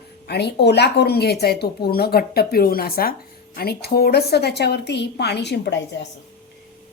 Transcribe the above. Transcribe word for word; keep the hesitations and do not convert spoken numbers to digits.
आणि ओला करून घ्यायचा आहे तो पूर्ण घट्ट पिळून असा, आणि थोडंसं त्याच्यावरती पाणी शिंपडायचं आहे असं.